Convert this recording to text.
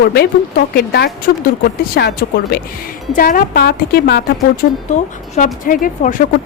করবে এবং ত্বকের দাগ ছোপ দূর করতে সাহায্য করবে। যারা পা থেকে মাথা পর্যন্ত সব জায়গায় ফর্সা করতে